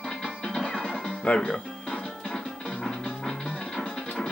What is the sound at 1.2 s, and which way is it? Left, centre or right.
Music, left.